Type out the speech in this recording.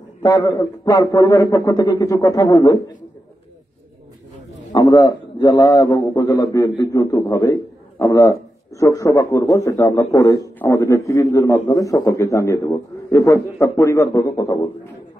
তার পরিবারের পক্ষ থেকে কিছু কথা বলবে। আমরা জেলা এবং উপজেলা বিএনপি যৌথভাবে আমরা শোকসভা করব, সেটা আমরা পরে আমাদের নেতৃবৃন্দের মাধ্যমে সকলকে জানিয়ে দেব। এরপর তার পরিবারবর্গ কথা বলবে।